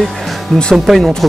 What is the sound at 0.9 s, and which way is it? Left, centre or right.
Speech, centre.